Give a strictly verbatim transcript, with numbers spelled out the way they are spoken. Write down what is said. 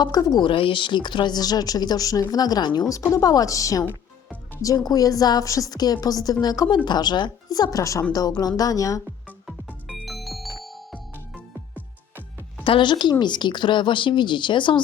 Łapkę w górę, jeśli któraś z rzeczy widocznych w nagraniu spodobała Ci się. Dziękuję za wszystkie pozytywne komentarze i zapraszam do oglądania. Talerzyki i miski, które właśnie widzicie, są